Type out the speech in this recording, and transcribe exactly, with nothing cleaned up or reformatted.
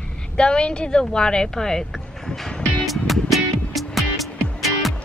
Going to the water park.